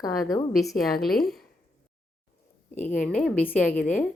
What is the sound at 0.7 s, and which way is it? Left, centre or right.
Speech, centre.